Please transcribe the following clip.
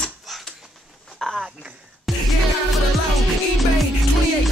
Fuck. Yeah, I got it for the low. eBay, 28.